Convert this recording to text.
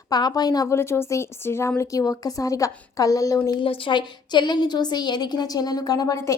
పాపాయి నవ్వులు చూసి శ్రీరాములకి ఒక్కసారిగా కళ్ళల్లో నీళ్ళొచ్చాయి. చెల్లెల్ని చూసి ఎదిగిన చెల్లెలు కనబడితే.